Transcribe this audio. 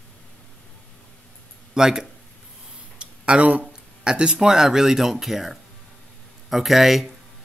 Like, I don't, at this point, I really don't care. Okay?